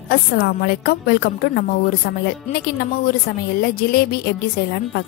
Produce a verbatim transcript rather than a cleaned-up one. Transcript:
அஸ்ஸலாமு அலைக்கும், welcome to நம்ம ஊர் சமையல். இன்னைக்கு நம்ம ஊர் சமையலில் ஜிலேபி எப்படி செய்யலான்னு பார்க்கலாம்.